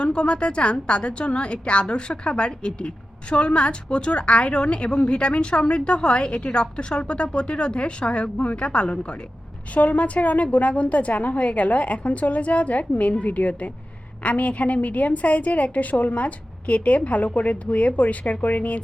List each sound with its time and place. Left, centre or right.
0.0 s a woman's voice: left